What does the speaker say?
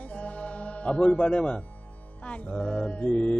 అభోగి పాడేమా? సరి.